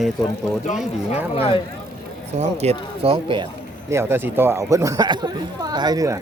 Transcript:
ต้นโตดีดีงามงาม27 28แล้วแต่สิต่อเอาเพิ่นว่า ขายเนื้อ